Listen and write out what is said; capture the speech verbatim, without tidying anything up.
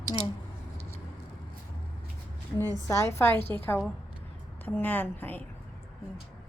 นี่ นี่สายไฟที่เขา ทำงานให้